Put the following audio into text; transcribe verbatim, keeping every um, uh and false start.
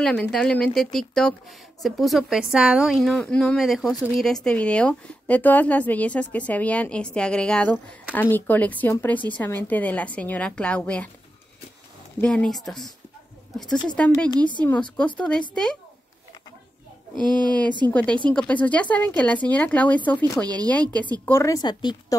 Lamentablemente TikTok se puso pesado y no, no me dejó subir este video de todas las bellezas que se habían este, agregado a mi colección precisamente de la señora Clau. Vean, vean estos. Estos están bellísimos. Costo de este, eh, cincuenta y cinco pesos. Ya saben que la señora Clau es Sofi Joyería y que si corres a TikTok